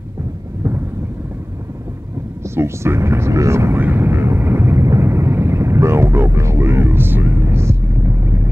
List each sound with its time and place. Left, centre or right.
2.5 s speech: right
3.8 s vehicle: right